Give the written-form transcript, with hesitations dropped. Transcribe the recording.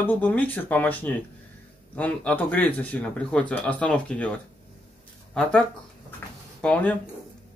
Был бы миксер помощней, он, а то греется сильно, приходится остановки делать. А так, вполне.